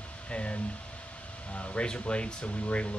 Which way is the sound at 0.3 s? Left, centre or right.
Left.